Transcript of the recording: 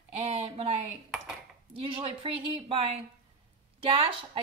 And when I usually preheat my dash, I